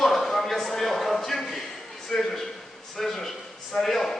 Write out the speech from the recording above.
Там я смотрел картинки, слышишь, смотрел.